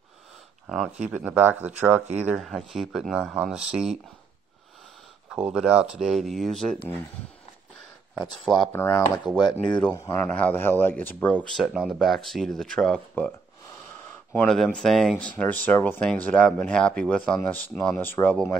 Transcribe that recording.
I don't keep it in the back of the truck either. I keep it on the seat. Pulled it out today to use it, and that's flopping around like a wet noodle. I don't know how the hell that gets broke sitting on the back seat of the truck, but one of them things. There's several things that I've been happy with on this Rebel. My